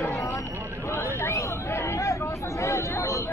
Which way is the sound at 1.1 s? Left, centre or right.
Left.